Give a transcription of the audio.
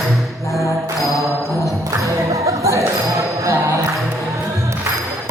Not all.